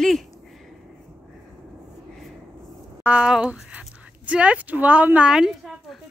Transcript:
Wow, just wow, man.